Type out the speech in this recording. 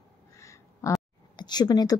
आप अच्छे बने तो।